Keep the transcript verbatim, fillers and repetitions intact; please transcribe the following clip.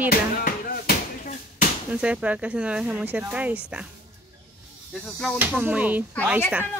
Pila. Entonces, para que si no deje muy cerca, ahí está. Muy, ahí está.